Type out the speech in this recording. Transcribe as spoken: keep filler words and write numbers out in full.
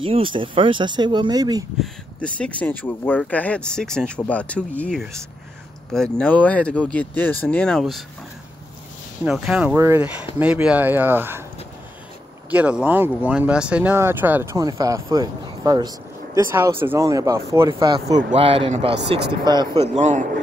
Used at first. I said, well, maybe the six inch would work. I had the six inch for about two years, but no, I had to go get this. And then I was, you know, kind of worried maybe I uh, get a longer one, but I said, no, I tried a twenty-five foot first. This house is only about forty-five foot wide and about sixty-five foot long.